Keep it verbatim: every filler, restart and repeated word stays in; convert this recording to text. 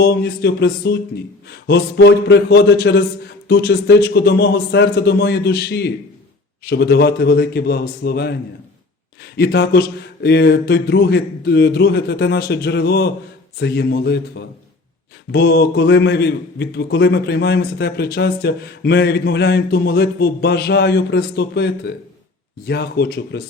Повністю присутній. Господь приходить через ту частичку до мого серця, до моєї душі, щоб давати велике благословення. І також той друге, друге те наше джерело – це є молитва. Бо коли ми, від, коли ми приймаємо святе причастя, ми відмовляємо ту молитву «бажаю приступити». Я хочу приступити.